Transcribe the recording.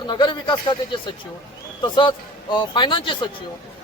नगर विकास खात्याचे सचिव, तसंच फायनान्सचे सचिव.